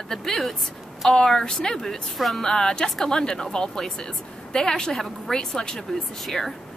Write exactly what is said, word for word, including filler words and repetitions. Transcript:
The boots are snow boots from uh, Jessica London, of all places. They actually have a great selection of boots this year.